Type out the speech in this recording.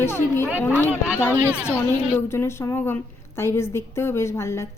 বেশি ভিড়, অনেক গাড়ি এসছে, অনেক লোকজনের সমাগম, তাই বেশ দেখতেও বেশ ভালো লাগছে।